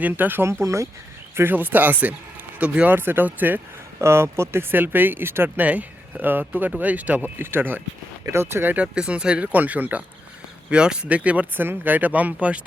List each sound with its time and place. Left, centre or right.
0.1 s speech: right
0.4 s speech: right
1.4 s speech: right
4.0 s speech: right
5.6 s speech: right
8.7 s speech: centre